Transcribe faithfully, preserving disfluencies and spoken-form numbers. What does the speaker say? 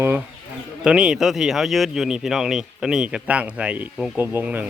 ตัวนี้ตัวที่เขายืดอยู่นี่พี่น้องนี่ตัวนี้ก็ตั้งใส่อีกวงกลมวงหนึ่ง.